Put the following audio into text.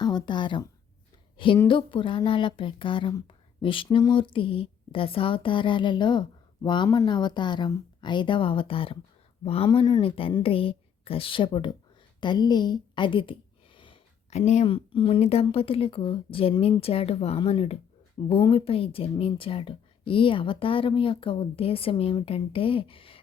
అవతారం. హిందూ పురాణాల ప్రకారం విష్ణుమూర్తి దశావతారాలలో వామన అవతారం ఐదవ అవతారం. వామనుని తండ్రి కశ్యపుడు, తల్లి అదితి అనే ముని దంపతులకు జన్మించాడు వామనుడు. భూమిపై జన్మించాడు. ఈ అవతారం యొక్క ఉద్దేశం ఏమిటంటే,